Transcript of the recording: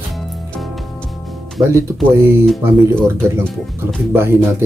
Bali ito po ay family order lang po. Kalapit bahay natin.